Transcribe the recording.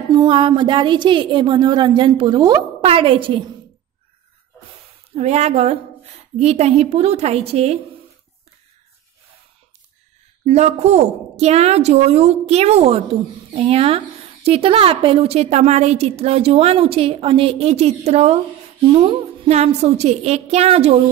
નું આ મદારી છે એ મનોરંજન પૂરું પાડે છે. હવે આગળ ગીત અહીં પૂરું થાય છે. લખો, ક્યાં જોયું, કેવું હતું? અહીંયા ચિત્ર આપેલું છે, તમારે એ ચિત્ર જોવાનું છે અને એ ચિત્રનું નામ શું છે, એ ક્યાં જોયું.